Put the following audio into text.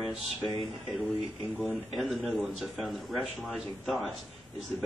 France, Spain, Italy, England, and the Netherlands have found that rationalizing thoughts is the